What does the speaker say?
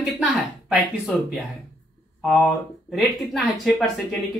कितना है? 3500 रुपया है और रेट कितना है? 6%, यानी कि।